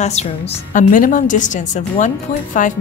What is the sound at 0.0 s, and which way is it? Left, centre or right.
A woman's voice, left.